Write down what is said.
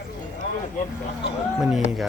มื้อนี้ก็